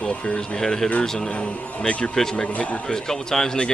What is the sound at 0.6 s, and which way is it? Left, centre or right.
Speech, centre.